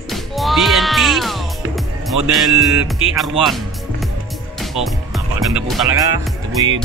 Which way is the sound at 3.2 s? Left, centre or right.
Centre.